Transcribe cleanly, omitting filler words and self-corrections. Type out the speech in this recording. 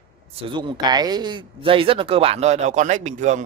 Sử dụng cái dây rất là cơ bản thôi, đầu connect bình thường.